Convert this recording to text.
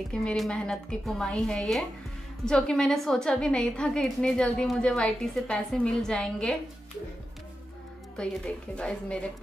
देखिए मेरी मेहनत की कमाई है ये, जो कि मैंने सोचा भी नहीं था कि इतनी जल्दी मुझे YT से पैसे मिल जाएंगे। तो ये देखिए गाइस मेरे।